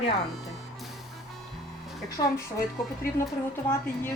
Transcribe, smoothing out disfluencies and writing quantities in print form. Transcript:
Варіанти. Якщо вам швидко потрібно приготувати їжу,